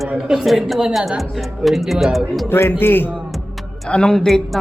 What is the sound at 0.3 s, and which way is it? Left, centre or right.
A woman's voice, centre.